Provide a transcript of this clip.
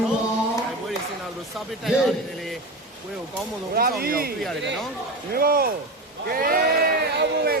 နော်။အဲပွဲတွေစင်လာလို့စာပစ်တိုက်အားနေလေပွဲကိုကောင်းမွန်ဆုံးဥဆောင်နေတော့တွေ့ရတယ်ဗျနော် ဒီဘောကဲအဘူလေ။